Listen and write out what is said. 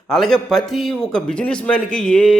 అలాగే ప్రతి ఒక్క బిజినెస్ మ్యాన్కి ఏ